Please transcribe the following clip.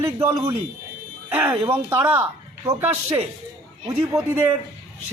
দলগুলি এবং তারা প্রকাশ্যে পুঁজিপতিদের।